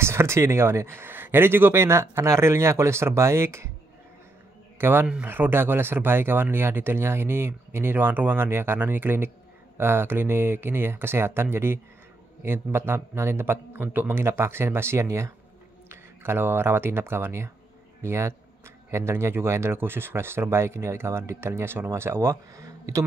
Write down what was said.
Seperti ini kawan ya. Jadi cukup enak karena relnya kualitas terbaik kawan, roda kualitas terbaik kawan. Lihat detailnya, ini ruangan-ruangan ya, karena ini klinik ini ya, kesehatan. Jadi ini tempat nanti tempat untuk menginap pasien-pasien ya, kalau rawat inap kawan ya. Lihat handle-nya juga handle khusus kualitas terbaik ini ya kawan, detailnya sono masya Allah. Itu.